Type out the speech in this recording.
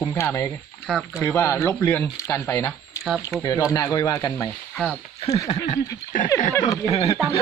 คุ้มค่าไหม ครับ คือว่าลบเลือนกันไปนะ ครับ เดี๋ยวรอบหน้าก็ว่ากันใหม่ ครับ